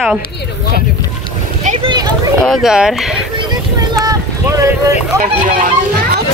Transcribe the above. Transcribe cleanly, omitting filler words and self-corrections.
Oh God.